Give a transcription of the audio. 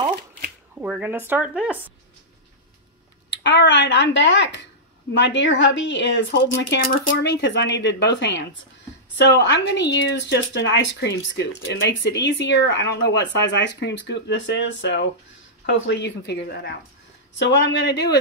We're gonna start this. All right, I'm back. My dear hubby is holding the camera for me because I needed both hands. So I'm gonna use just an ice cream scoop. It makes it easier. I don't know what size ice cream scoop this is, so hopefully you can figure that out. So what I'm gonna do is